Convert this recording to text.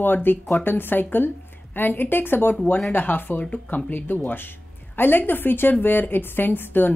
For the cotton cycle, and it takes about 1.5 hours to complete the wash. I like the feature where it sends the